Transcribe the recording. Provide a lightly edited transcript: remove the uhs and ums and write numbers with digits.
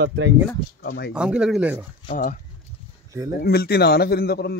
रहेंगे ना, काम आएगी। आम की लकड़ी लेगा? हाँ। ले ले। मिलती ना ना फिर इंद्रपुरम।